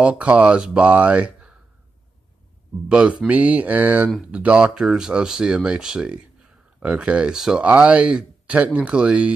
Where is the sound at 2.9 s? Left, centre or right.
Centre.